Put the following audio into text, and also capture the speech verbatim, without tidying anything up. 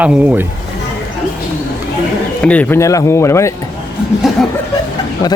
หูเว้ย อันนี้พญาลาหูมาเลยมานี่ มา